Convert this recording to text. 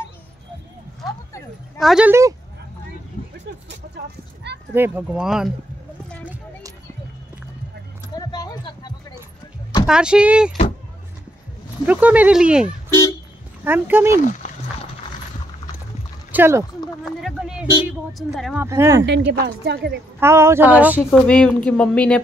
आओ जल्दी। अरे भगवान, आर्शी रुको मेरे लिए, I am coming. चलो। मंदिर है गणेश जी, बहुत सुंदर है वहाँ पे, फाउंटेन के पास जाके देखो। आओ आओ चलो। आर्शी को भी उनकी मम्मी ने।